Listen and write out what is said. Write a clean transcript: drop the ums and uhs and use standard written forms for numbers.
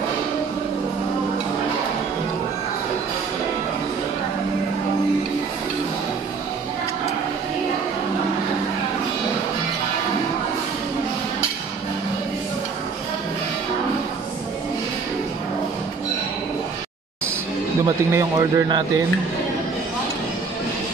Dumating na yung order natin.